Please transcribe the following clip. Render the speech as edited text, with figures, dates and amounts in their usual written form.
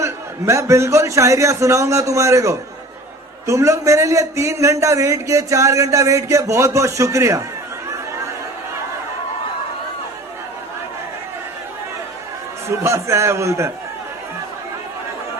मैं बिल्कुल शायरियां सुनाऊंगा तुम्हारे को। तुम लोग मेरे लिए 3 घंटा वेट किए, 4 घंटा वेट किए, बहुत बहुत शुक्रिया। सुबह से आया बोलता है।